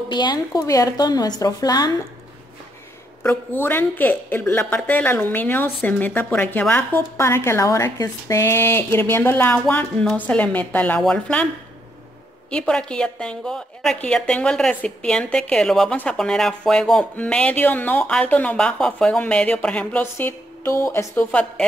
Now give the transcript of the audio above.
Bien cubierto nuestro flan. Procuren que la parte del aluminio se meta por aquí abajo para que a la hora que esté hirviendo el agua no se le meta el agua al flan. Y por aquí ya tengo el recipiente que lo vamos a poner a fuego medio, no alto, no bajo, a fuego medio. Por ejemplo, si tu estufa